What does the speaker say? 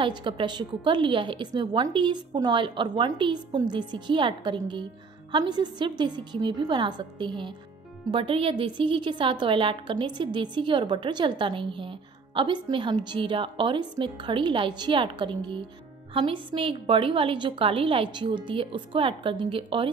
Size का pressure cooker लिया है। इसमें 1 टीस्पून ऑयल और 1 टीस्पून देसी घी ऐड करेंगे। हम इसे सिर्फ देसी घी में भी बना सकते हैं। बटर या देसी घी के साथ ऑयल ऐड करने से देसी घी और बटर जलता नहीं है। अब इसमें हम जीरा और इसमें खड़ी इलायची ऐड करेंगे। हम इसमें एक बड़ी वाली जो काली इलायची होती है उसको ऐड कर देंगे और।